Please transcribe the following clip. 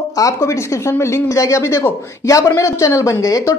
आपको भी डिस्क्रिप्शन में लिंक मिल जाएगी। अभी देखो यहाँ पर मेरे चैनल बन गए, एक तो।